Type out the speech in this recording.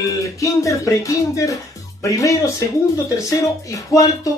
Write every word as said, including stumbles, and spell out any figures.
El kinder, pre-kinder, primero, segundo, tercero y cuarto.